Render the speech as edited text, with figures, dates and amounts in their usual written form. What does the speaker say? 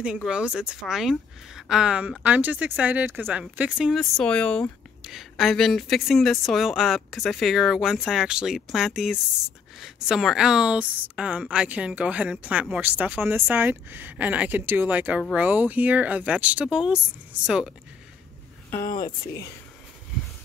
Everything grows, it's fine. I'm just excited because I'm fixing the soil. I've been fixing this soil up because I figure once I actually plant these somewhere else, I can go ahead and plant more stuff on this side, and I could do like a row here of vegetables. So let's see.